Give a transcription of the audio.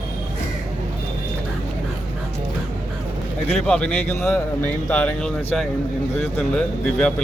ഇതിലിപ്പോൾ അഭിനയിക്കുന്ന മെയിൻ താരങ്ങൾ എന്ന് വെച്ചാൽ ഇന്ദ്രജിത്ത് ഉണ്ട്, ദിവ്യ.